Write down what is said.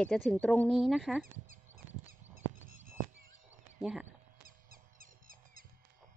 จะถึงตรงนี้นะคะ เนี่ยค่ะ